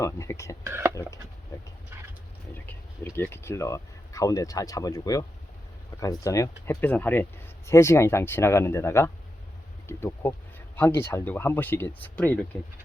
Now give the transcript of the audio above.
이렇게 이렇게 이렇게 이렇게 이렇게 이렇게 길러 가운데 잘 잡아주고요. 아까 했잖아요. 햇빛은 하루에 3시간 이상 지나가는 데다가 이렇게 놓고 환기 잘 되고 한 번씩 스프레이 이렇게.